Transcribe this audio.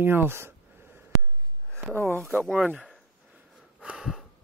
Else. Oh, well, got one.